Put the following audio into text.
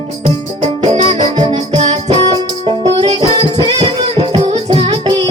না না না না, কাঁচা ওরে গাছে বন্ধু ঝাঁকি।